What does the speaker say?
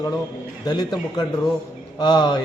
ದಲಿತ ಮುಖಂಡರು.